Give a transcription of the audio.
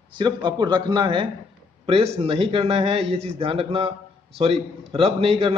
सिर्फ आपको रखना है, प्रेस नहीं करना है, ये चीज़ ध्यान रखना, सॉरी रब नहीं करना।